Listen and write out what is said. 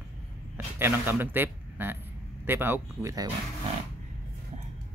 Em đang cắm đường tiếp. Đấy, tiếp AUX quý vị thấy không ạ? Đấy.